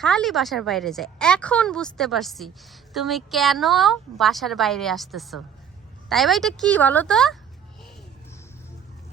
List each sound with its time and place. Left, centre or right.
0.0 s a woman's voice: centre